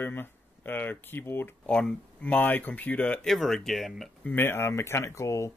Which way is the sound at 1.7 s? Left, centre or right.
Centre.